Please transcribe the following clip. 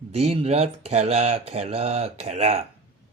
দিন রাত খেলা খেলা খেলা।